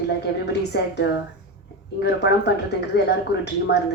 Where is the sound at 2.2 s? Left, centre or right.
Left.